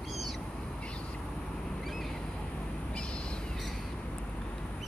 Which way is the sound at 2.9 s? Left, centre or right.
Left.